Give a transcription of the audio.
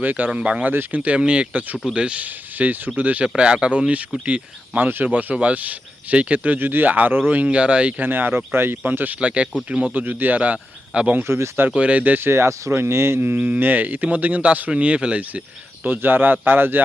কারণ বাংলাদেশ কিন্তু এমনি একটা ছোটো দেশ, সেই ছোটো দেশে প্রায় 18-19 কোটি মানুষের বসবাস। সেই ক্ষেত্রে যদি আরও রোহিঙ্গারা এইখানে আরও প্রায় 50 লাখ 1 কোটির মতো যদি এরা বংশবিস্তার করে এই দেশে আশ্রয় নেয়, ইতিমধ্যে কিন্তু আশ্রয় নিয়ে ফেলাইছে। তো তারা যে